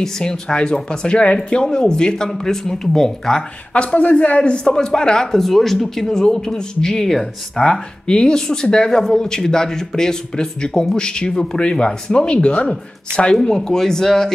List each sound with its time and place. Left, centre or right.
0.0 s speech: centre
3.7 s speech: left
13.4 s speech: centre